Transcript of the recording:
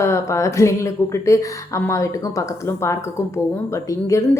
பிள்ளைங்களை கூப்பிட்டுட்டு அம்மா வீட்டுக்கும் பக்கத்துலும் பார்க்குக்கும் போவோம். பட் இங்கேருந்து.